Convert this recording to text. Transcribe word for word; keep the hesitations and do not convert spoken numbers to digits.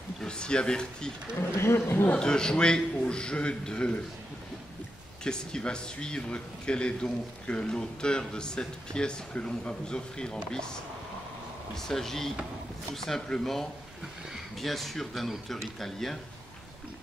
Aussi averti de jouer au jeu de qu'est-ce qui va suivre, quel est donc l'auteur de cette pièce que l'on va vous offrir en bis. Il s'agit tout simplement, bien sûr, d'un auteur italien.